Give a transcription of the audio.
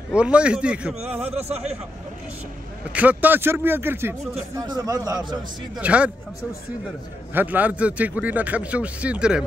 والله يهديكم. الهضرة صحيحه. 1300 قلتي. 65 درهم هذا العرض. شحال؟ 65 درهم. هذا العرض تيقول لنا 65 درهم.